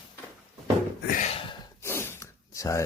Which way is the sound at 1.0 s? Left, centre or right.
Left.